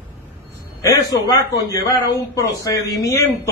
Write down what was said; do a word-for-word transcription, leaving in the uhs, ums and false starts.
Eso va a conllevar a un procedimiento.